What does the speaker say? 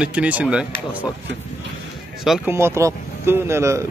2'ning ichida доставка. Sal qimmatroqdi, nelar.